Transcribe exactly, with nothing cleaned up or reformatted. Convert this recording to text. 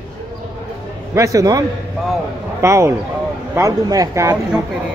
Qual é seu nome? Paulo. Paulo. Paulo do Mercado. Paulo João Pereira.